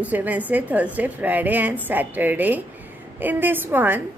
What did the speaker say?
Tuesday, Wednesday, Thursday, Friday and Saturday. In this one,